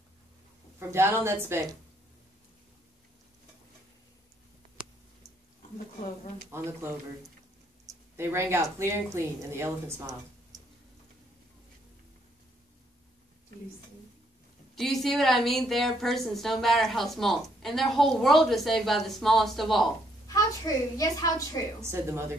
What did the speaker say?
From down on that speck On the clover. On the clover, they rang out clear and clean, and the elephant smiled. Do you see? Do you see what I mean? They are persons, no matter how small, and their whole world was saved by the smallest of all. How true, yes, how true, said the mother.